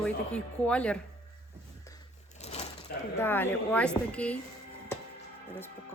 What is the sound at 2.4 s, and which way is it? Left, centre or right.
Sewing machine, left.